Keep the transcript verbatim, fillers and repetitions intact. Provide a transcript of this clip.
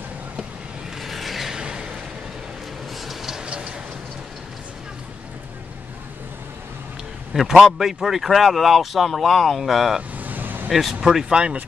It'll probably be pretty crowded all summer long. Uh, it's a pretty famous